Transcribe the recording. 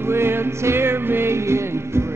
Will tear me in three.